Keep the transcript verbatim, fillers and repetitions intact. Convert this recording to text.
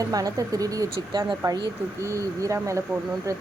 பணத்தை திருடி வச்சுக்கிட்டு அந்த பழியை தூக்கி வீரா மேலே போடணுன்ற.